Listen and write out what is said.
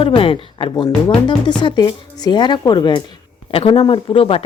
করবেন আর বন্ধুবান্ধবদের সাথে শেয়ারও করবেন। এখন আমার পুরো বাটা।